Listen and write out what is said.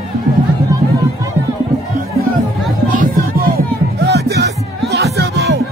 It is possible.